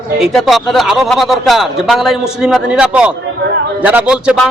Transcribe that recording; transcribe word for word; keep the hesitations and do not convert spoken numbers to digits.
এটা তো আপনাদের আরো ভাবা দরকার যে বাংলায় মুসলিমরা নিরাপদ। যারা বলছে।